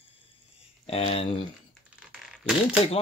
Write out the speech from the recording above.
And it didn't take long.